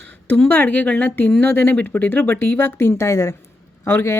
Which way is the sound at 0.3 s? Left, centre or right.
Left.